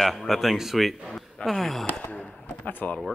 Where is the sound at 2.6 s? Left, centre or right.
Left.